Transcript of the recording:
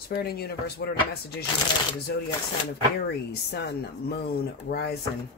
Spirit and Universe, what are the messages you have for the zodiac sign of Aries, Sun, Moon, Rising?